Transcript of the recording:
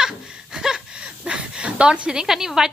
Ton siring khani bai.